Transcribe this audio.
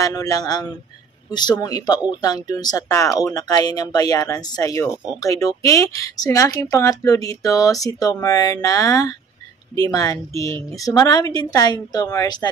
Lang ang gusto mong ipautang dun sa tao na kaya niyang bayaran sa'yo. Okay, doki? So, yung aking pangatlo dito, si Tomer na demanding. So, marami din tayong Tomers na